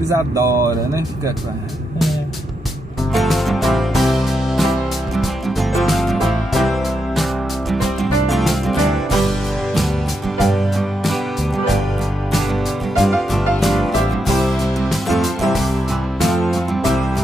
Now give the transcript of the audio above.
Isadora, né? Fica. É.